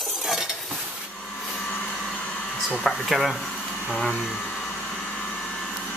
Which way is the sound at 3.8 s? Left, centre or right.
Centre.